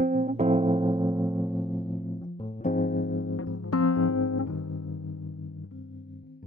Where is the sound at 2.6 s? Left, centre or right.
Left.